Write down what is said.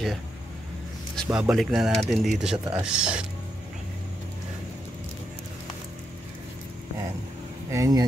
Siya. Tapos babalik na natin dito sa taas. Ayan. Ayan yan.